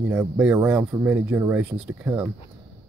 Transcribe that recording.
be around for many generations to come.